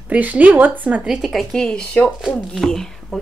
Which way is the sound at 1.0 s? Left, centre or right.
Centre.